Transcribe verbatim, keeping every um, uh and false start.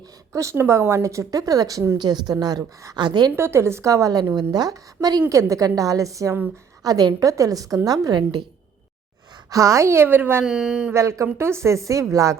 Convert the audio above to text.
కృష్ణ భగవాన్ని చుట్టూ ప్రదక్షిణం చేస్తున్నారు. అదేంటో తెలుసుకోవాలని ఉందా? మరి ఇంకెందుకండి ఆలస్యం, అదేంటో తెలుసుకుందాం రండి. Hi everyone, welcome to Sasi vlog.